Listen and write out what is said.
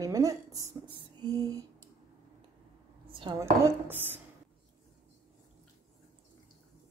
Minutes. Let's see. That's how it looks.